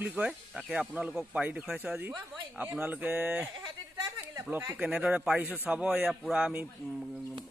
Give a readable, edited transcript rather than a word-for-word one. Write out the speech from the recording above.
বুলি কয়, তাকে আপোনালোকক পাৰি দেখুৱাইছোঁ আজি। আপোনালোকে ব্লকটো কেনেদৰে পাৰিছোঁ চাব। এয়া পূৰা আমি।